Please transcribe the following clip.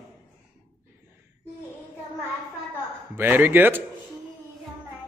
He is my father. Very good. She is my